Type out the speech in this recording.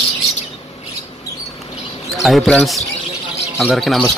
Hi friends, అందరికీ నమస్కారం.